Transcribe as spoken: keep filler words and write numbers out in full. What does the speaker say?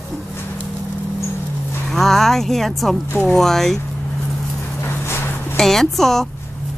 Hi, handsome boy. Ansel.